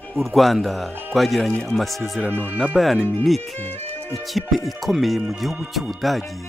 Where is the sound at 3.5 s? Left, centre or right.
Left.